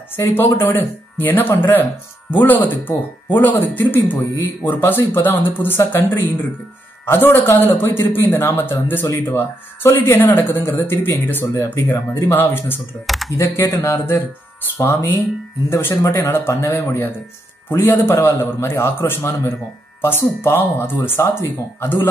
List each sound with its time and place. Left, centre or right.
0.3 s speech: left
11.9 s speech: left
13.0 s speech: centre
13.4 s speech: left